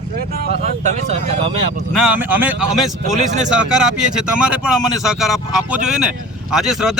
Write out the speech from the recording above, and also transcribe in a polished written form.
તમે સહકાર અમે આપો. ના, અમે પોલીસને સહકાર આપીએ છીએ, તમારે પણ અમને સહકાર આપવો જોઈએ ને. આજે શ્રદ્ધા.